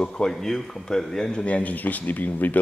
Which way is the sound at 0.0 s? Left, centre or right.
Centre.